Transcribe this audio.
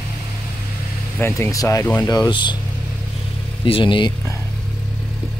Venting side windows. These are neat.